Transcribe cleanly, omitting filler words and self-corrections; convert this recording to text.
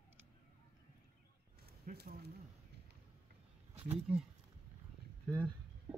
ٹھیک ہے۔ پھر۔